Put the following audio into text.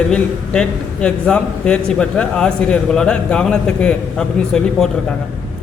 தேர்வில் TET exam தேர்ச்சி பெற்ற ஆசிரியர்களோட கவனத்துக்கு அப்படின்னு சொல்லி போட்டிருக்காங்க.